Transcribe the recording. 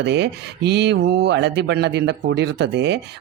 ಈ ಹೂವು ಹಳದಿ ಬಣ್ಣದಿಂದ ಕೂಡಿರುತ್ತದೆ.